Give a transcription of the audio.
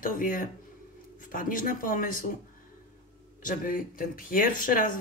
Kto wie, wpadniesz na pomysł, żeby ten pierwszy raz.